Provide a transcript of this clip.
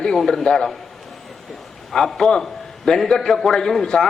கொண்டிருந்தாலும் அப்போ வெண்கற்ற குடையும்.